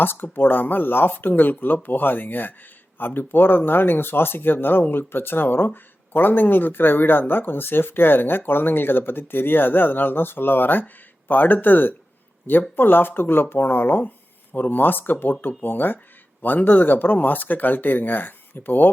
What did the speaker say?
Mask போடாமல் லாஃப்ட்டுங்களுக்குள்ளே போகாதீங்க. அப்படி போகிறதுனால நீங்கள் சுவாசிக்கிறதுனால உங்களுக்கு பிரச்சனை வரும். குழந்தைங்கள் இருக்கிற வீடாக இருந்தால் கொஞ்சம் சேஃப்டியாக இருங்க. குழந்தைங்களுக்கு அதை பற்றி தெரியாது, அதனால தான் சொல்ல வரேன். இப்போ அடுத்தது, எப்போ லாஃப்ட்டுக்குள்ளே போனாலும் ஒரு மாஸ்க்கை போட்டு போங்க. வந்ததுக்கப்புறம் மாஸ்க்கை கழட்டிடுங்க. இப்போ.